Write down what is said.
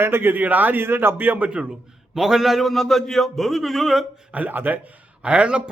ഗതികേട്. ആ രീതിയിൽ ഡബ് ചെയ്യാൻ പറ്റുള്ളൂ. മോഹൻലാൽ വന്നാൽ എന്താ ചെയ്യുക? അല്ല, അതെ, അയാളുടെ.